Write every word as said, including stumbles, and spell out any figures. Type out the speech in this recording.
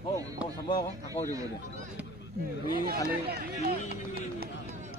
অ অ চাব আকৌ আকৌ দিব দে। খালি।